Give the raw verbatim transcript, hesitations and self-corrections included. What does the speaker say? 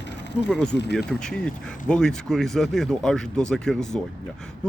Ну, ви розумієте, вчиніть волинську різанину аж до закерзоння. Ну,